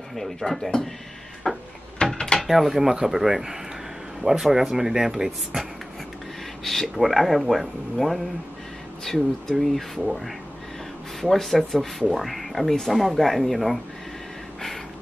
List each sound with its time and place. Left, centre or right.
0.1 s speech: centre
1.5 s music: centre
2.0 s mechanisms: left
2.4 s speech: centre
6.6 s speech: centre